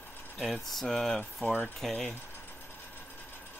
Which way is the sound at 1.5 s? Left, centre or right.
Centre.